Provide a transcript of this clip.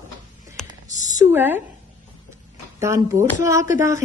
So dan borsel elke dag.